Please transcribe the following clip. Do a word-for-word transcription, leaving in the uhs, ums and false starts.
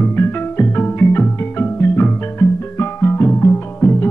(no speech)